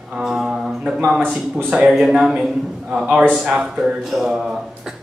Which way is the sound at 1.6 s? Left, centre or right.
Centre.